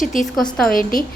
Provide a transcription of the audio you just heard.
తీసుకొస్తావేంటి?